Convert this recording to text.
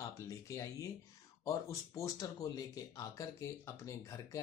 आप लेके आइए और उस पोस्टर को लेके आकर के अपने घर का।